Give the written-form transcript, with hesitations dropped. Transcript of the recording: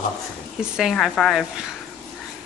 He's saying high five.